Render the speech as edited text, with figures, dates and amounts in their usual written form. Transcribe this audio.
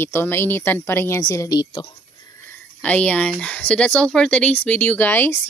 Dito, mainitan pa rin yan sila dito. Ayan. So that's all for today's video, guys.